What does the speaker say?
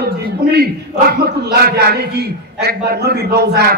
রুমি রহমতুল্লাহ আলাইহি একবার নবীর রওজা।